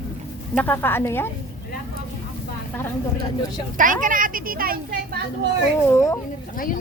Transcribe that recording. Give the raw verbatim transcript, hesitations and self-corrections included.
Nakakaano yan? Parang durian. Kain ka na, Ate Titay. Oo. Ngayon.